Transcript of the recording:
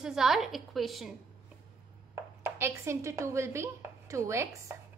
This is our equation. X into 2 will be 2x.